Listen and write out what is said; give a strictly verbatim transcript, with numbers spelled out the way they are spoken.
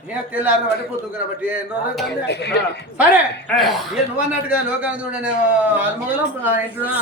ఏ తెల్లారిన బట్టి పొద్దుకున్న బట్టి ఎన్ని రోజులు అవుతుంది? సరే, ఏ నువ్వు అన్నట్టుగా లోకాన్ని చూడనే అల్మగలం ఇంట్లో.